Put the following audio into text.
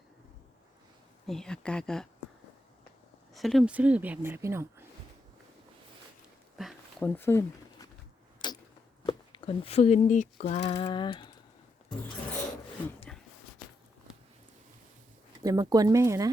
นี่อากาศก็ สะลึมสะลือแบบนี้แหละพี่น้อง ไปขนฟืน ขนฟืนดีกว่า นี่ อย่ามากวนแม่นะ